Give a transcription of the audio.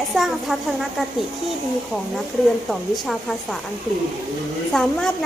สร้างทัศนคติที่ดีของนักเรียนต่อวิชาภาษาอังกฤษ สามารถ